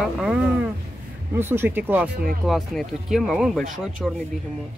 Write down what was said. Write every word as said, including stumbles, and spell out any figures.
А, ну, слушайте, классные, классные тут темы. А вон большой черный бегемот.